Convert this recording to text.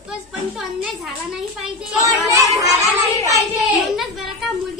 पण तो अन्याय झाला नाही पाहिजे. तो अन्याय झाला नाही पाहिजे. म्हणूनच बरं का मुलगी.